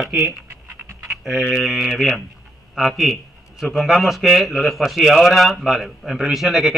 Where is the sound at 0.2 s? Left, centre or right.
Right.